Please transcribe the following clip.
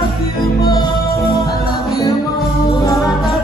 You more. I love you more.